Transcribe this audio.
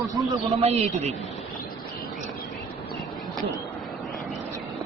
সুন্দর কোনো মাইয়াই তো দেখি। বুঝছো?